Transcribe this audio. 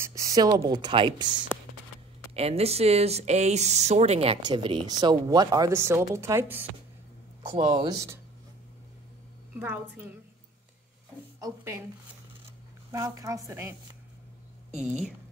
Syllable types. And this is a sorting activity. So what are the syllable types? Closed. Vowel team. Open. Vowel consonant. E.